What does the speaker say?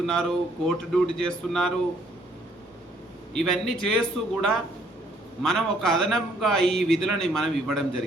Court duty చేస్తున్నారు. ఇవన్నీ చేస్తూ కూడా మనం ఒక అదనంగా ఈ విధులని మనం ఇవ్వడం జరిగింది.